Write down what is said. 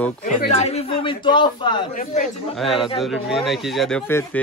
Louco, família. Ele vomitou alface. Olha, ela dormindo aqui, já deu PT.